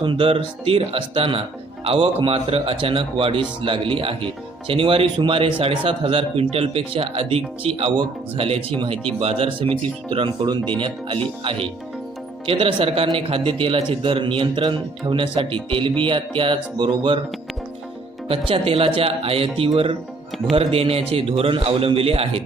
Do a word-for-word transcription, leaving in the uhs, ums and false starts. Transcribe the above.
दर स्थिर असताना आवक मात्र अचानक वाढीस लागली आहे. शनिवारी सुमारे साडेसात हजार क्विंटलपेक्षा अधिकची आवक झाल्याची माहिती बाजार समिती सूत्रांकडून देण्यात आली आहे. केंद्र सरकारने खाद्यतेलाचे दर नियंत्रण ठेवण्यासाठी तेलबिया त्याचबरोबर कच्च्या तेलाच्या आयातीवर भर देण्याचे धोरण अवलंबिले आहे.